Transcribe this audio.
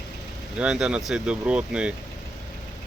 Гляньте на цей добротний.